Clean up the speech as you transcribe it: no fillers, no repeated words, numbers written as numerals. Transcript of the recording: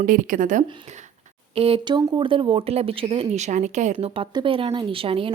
കൊണ്ടിരിക്കുന്നത്. ഏറ്റവും കൂടുതൽ വോട്ട് ലഭിച്ചത് നിഷാനയ്ക്കായിരുന്നു. 10 പേരാണ് നിഷാനയെ.